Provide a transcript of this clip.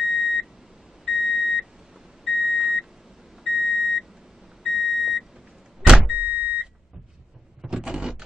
(no speech)